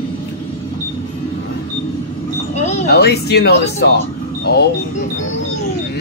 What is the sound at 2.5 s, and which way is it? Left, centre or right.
Wind chime, left.